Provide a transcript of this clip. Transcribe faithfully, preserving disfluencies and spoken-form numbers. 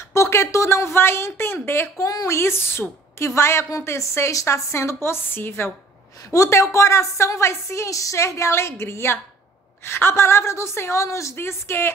Porque tu não vai entender como isso que vai acontecer está sendo possível. O teu coração vai se encher de alegria. A palavra do Senhor nos diz que